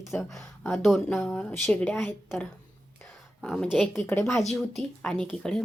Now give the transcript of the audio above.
दोन शेगड्या आहेत, तर म्हणजे एकीकडे भाजी होती आणि एकीकडे.